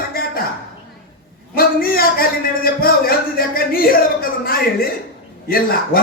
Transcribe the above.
ಸಂಗಾಟ. ಮತ್ ನೀ ಯಾಕೆ ಅಲ್ಲಿ ನಡೆದಪ್ಪ? ಯಾಕ ನೀ ಹೇಳ್ಬೇಕಂದ್ರ ನಾ ಹೇಳಿ ಇಲ್ಲ.